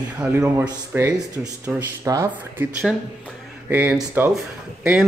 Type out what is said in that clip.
A little more space to store stuff, kitchen and stove. And